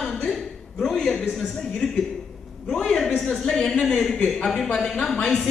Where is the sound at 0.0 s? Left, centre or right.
Centre.